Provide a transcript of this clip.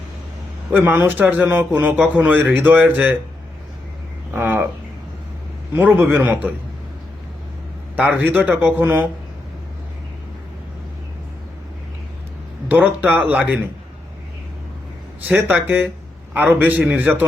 ওই মানুষটার যেন কোনো কখনোই হৃদয়ের যে মরুভূমির মতোই, তার হৃদয়টা কখনো দরদটা লাগেনি। সে তাকে আরো বেশি নির্যাতন।